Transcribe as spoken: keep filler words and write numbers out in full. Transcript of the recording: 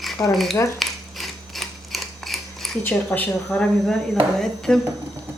Karabiber. Bir çay kaşığı karabiber ilave ettim.